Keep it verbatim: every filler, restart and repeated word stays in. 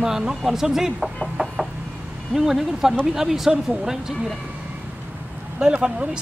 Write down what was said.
Mà nó còn sơn zin, nhưng mà những cái phần nó bị đã bị sơn phủ đây anh chị nhìn này. Đây là phần nó bị.